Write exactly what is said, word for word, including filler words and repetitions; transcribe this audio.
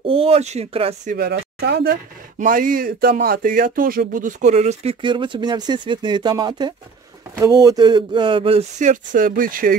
Очень красивая рассада. Мои томаты я тоже буду скоро распикировать. У меня все цветные томаты. Вот, э, сердце бычье.